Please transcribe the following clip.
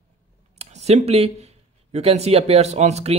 Simply you can see appears on screen.